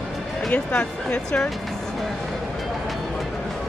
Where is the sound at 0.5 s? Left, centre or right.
Left.